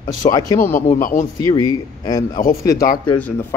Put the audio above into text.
So I came up with my own theory, and hopefully the doctors and the